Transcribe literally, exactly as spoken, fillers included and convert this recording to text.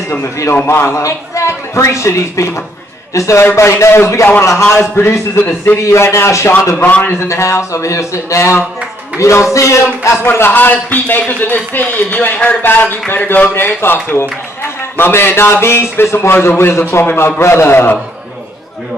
If you don't mind. Like, Exactly. Preach to these people. Just so everybody knows, we got one of the hottest producers in the city right now. Sean Devine is in the house over here sitting down. If you don't see him, that's one of the hottest beat makers in this city. If you ain't heard about him, you better go over there and talk to him. My man Navi, spit some words of wisdom for me, my brother. Yeah.